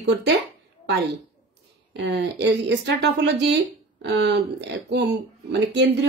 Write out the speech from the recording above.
করতে পারি। Star topology মানে কেন্দ্রীয়।